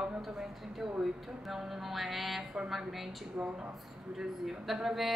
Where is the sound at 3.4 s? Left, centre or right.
Right.